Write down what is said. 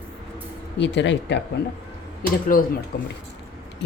ಈ ಥರ ಹಿಟ್ಟು ಹಾಕ್ಕೊಂಡು ಇದು ಕ್ಲೋಸ್ ಮಾಡ್ಕೊಂಬಿಡಿ.